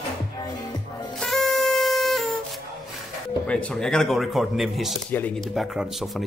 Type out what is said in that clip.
Wait, sorry, I gotta go record Nim. He's just yelling in the background. It's so funny.